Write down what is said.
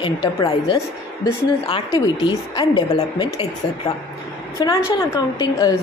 Enterprises, business activities and development, etc. Financial accounting is